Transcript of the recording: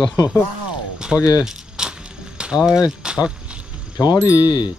급하게 닭 병아리.